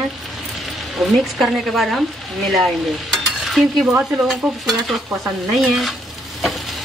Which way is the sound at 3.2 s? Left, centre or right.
Centre.